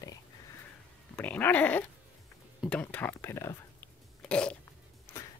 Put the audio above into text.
Don't talk, Pidove.